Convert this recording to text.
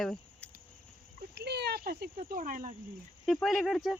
कुठली आता शिकत तोडायला लागली. ती पलीकडचे.